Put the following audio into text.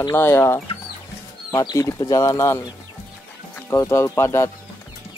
Karena ya mati di perjalanan kalau terlalu padat.